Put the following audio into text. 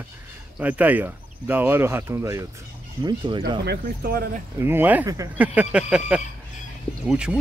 Mas tá aí, ó. Da hora o ratão do Ailton. Muito legal. Já começa com a história, né? Não é? Último.